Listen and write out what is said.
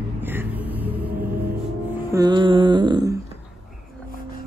Yan.